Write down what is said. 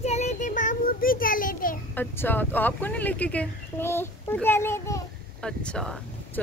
चले थे, मामू भी चले थे। अच्छा, तो आपको नहीं लेके गए? नहीं, वो चले थे। अच्छा।